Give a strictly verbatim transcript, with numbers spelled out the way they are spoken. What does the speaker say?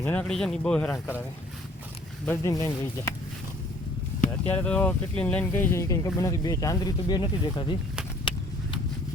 નાનકડી છે ને એ બહુ હેરાન કરાવે, બધી લાઈન વહી જાય. અત્યારે તો કેટલી લાઈન ગઈ છે એ કંઈ ખબર નથી. બે ચાંદરી તો બે નથી દેખાતી.